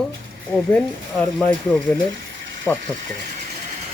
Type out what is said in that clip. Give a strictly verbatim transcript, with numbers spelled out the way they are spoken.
Oven আর micro ওভেনের পার্থক্য।